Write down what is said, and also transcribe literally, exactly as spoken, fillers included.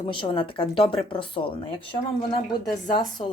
Тому що вона така добре просолена. Якщо вам вона буде засолена,